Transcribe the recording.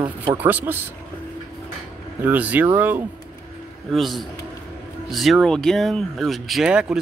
For Christmas. There's Zero. There's Zero again. There's Jack. What